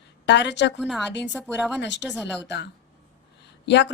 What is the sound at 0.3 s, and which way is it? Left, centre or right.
Speech, left.